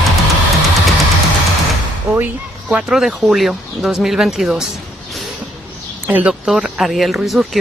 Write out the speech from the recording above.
Hoy, 4 de julio 2022, el doctor Ariel Ruiz Urquiola.